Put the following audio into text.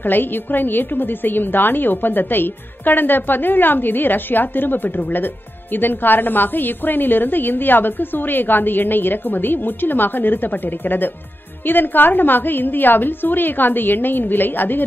Ukraine ஏற்றுமதி செய்யும் தானிய ஒப்பந்தத்தை கடந்த 17ஆம் தேதி ரஷ்யா திரும்பப் பெற்றுள்ளது. இதன் காரணமாக யுக்ரைனிலிருந்து இந்தியாவுக்கு சூரியகாந்தி எண்ணெய் இறக்குமதி முற்றிலுமாக நிறுத்தப்பட்டிருக்கிறது. இதன் காரணமாக இந்தியாவில் சூரியகாந்தி எண்ணெயின் விலை அதிகரித்து.